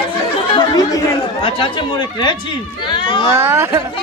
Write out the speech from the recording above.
A čače, more, krečin? Na.